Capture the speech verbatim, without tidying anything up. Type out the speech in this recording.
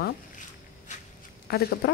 அதுக்கப்புறம்.